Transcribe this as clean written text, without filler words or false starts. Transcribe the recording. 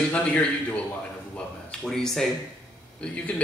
Let me hear you do a line of Love Master. What do you say? You can.